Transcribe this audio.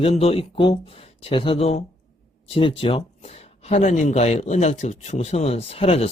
성전도 있고 제사도 지냈죠. 하나님과의 언약적 충성은 사라졌습니다.